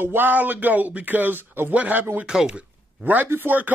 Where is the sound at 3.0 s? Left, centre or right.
Right.